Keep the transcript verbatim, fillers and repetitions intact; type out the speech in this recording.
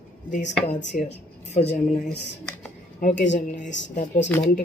These cards here for Geminis. Okay, Geminis, that was meant to.